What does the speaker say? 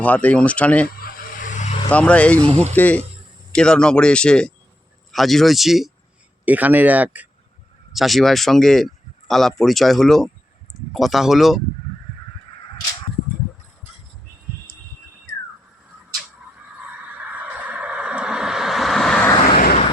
ভাত এই অনুষ্ঠানে। তো আমরা এই মুহূর্তে কেদারনগরে এসে হাজির হয়েছি। এখানের এক চাষি ভাইয়ের সঙ্গে আলাপ পরিচয় হলো, কথা হলো।